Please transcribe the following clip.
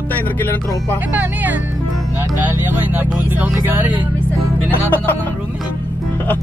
Tayo, narkila ng tropa. Eh, paano yan? Nadali ako eh, nabudol ako ni Gary. Binanatan ako ng roommate.